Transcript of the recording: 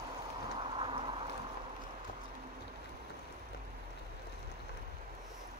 (no speech)